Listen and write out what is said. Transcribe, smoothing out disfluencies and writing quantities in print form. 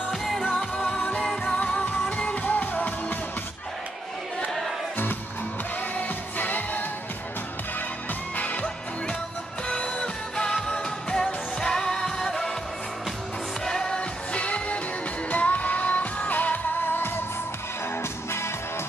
And on and on and on. Up and down the boulevard, there's shadows searching in the night.